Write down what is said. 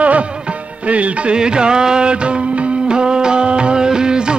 इल्तिजा तुम हो आरज़ू।